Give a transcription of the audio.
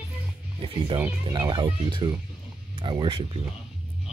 If you don't, then I will help you too. I worship you.